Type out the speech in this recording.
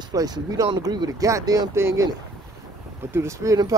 Places. We don't agree with a goddamn thing in it. But through the spirit and power.